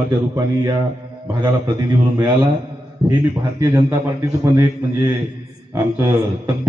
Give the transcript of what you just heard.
रूपाने या भागाला प्रतिनिधी म्हणून मिळाला. हे मी भारतीय जनता पार्टीचं पण एक म्हणजे आमचं तकदीर.